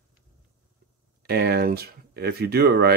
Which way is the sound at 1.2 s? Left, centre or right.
Right.